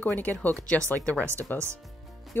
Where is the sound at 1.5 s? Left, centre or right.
Left.